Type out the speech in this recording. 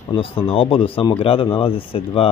Odnosno na obodu samog grada nalaze se dva